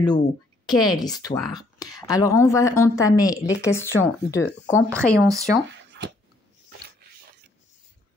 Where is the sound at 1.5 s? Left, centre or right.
Centre.